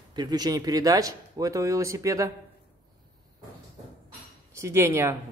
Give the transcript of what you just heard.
Переключение передач у этого велосипеда. Сиденье.